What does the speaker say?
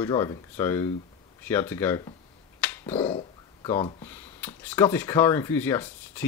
Driving, so she had to go. Gone. Scottish car enthusiast.